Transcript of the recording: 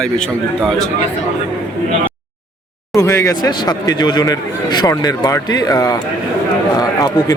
লাইভে সংযুক্ত আছে। হয়ে গেছে 7 কেজি ওজনের স্বর্ণের বারটি। আপু।